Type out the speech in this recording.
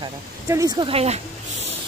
चलो इसको खाएगा।